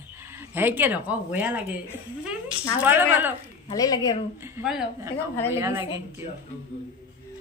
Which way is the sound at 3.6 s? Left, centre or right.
Centre.